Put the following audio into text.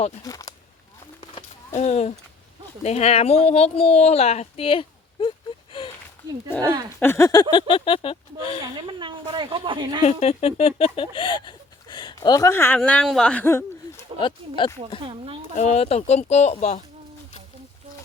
เออ ได้ห้าหมู่หกหมู่ล่ะติ ยิ้มจ้าบ่อย่างนี้มันนั่งบ่ได้เขาบ่ให้นั่ง โอ้เขาหามนั่งบ่ เออ ยิ้มให้ปวกหามนั่ง เออต้องก้มโกะบ่ ก้มโก้